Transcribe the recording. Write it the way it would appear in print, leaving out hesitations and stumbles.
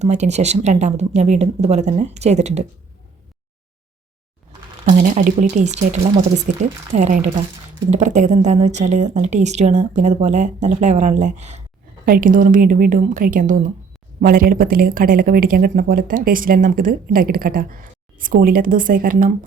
മാറ്റിയതിന് ശേഷം രണ്ടാമതും ഞാൻ വീണ്ടും ഇതുപോലെ തന്നെ ചെയ്തിട്ടുണ്ട്. അങ്ങനെ അടിപൊളി ടേസ്റ്റി ആയിട്ടുള്ള മുട്ട ബിസ്ക്കറ്റ് തയ്യാറായിട്ട് കേട്ടോ. ഇതിന്റെ പ്രത്യേകത എന്താണെന്ന് വെച്ചാൽ നല്ല ടേസ്റ്റുമാണ്, പിന്നെ അതുപോലെ നല്ല ഫ്ലേവറാണല്ലേ. കഴിക്കും തോറും വീണ്ടും വീണ്ടും കഴിക്കാൻ തോന്നും. വളരെ എളുപ്പത്തിൽ കടയിലൊക്കെ മേടിക്കാൻ കിട്ടുന്ന പോലത്തെ ടേസ്റ്റിൽ തന്നെ നമുക്കിത് ഉണ്ടാക്കിയെടുക്കാം കേട്ടോ. സ്കൂളില്ലാത്ത ദിവസമായി കാരണം.